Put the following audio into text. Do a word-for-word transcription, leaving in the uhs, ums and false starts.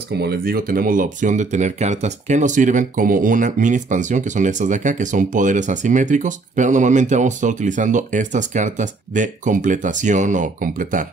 Como les digo, tenemos la opción de tener cartas que nos sirven como una mini expansión, que son estas de acá, que son poderes asimétricos, pero normalmente vamos a estar utilizando estas cartas de completación o completar.